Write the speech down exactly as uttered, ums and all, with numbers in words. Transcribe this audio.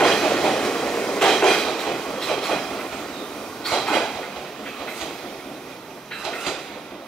(no speech)